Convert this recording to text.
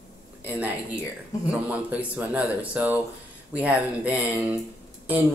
in that year from one place to another. So we haven't been in